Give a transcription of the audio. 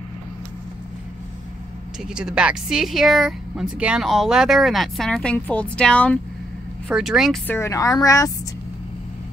Take you to the back seat here. Once again, all leather, and that center thing folds down for drinks or an armrest.